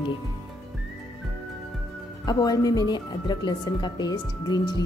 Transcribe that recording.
अब ऑयल में मैंने अदरक लहसुन का paste, green chilli.